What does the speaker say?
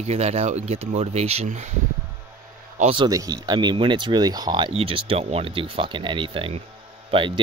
Figure that out and get the motivation. Also the heat. I mean, when it's really hot, you just don't want to do fucking anything. But I